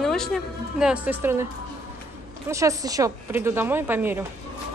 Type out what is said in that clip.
Вышли? Да, с той стороны. Ну, сейчас еще приду домой и померю.